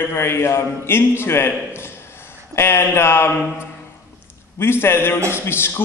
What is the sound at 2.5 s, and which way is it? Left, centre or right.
A man's voice, left.